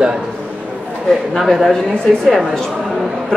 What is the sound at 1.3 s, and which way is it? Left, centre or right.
Speech, centre.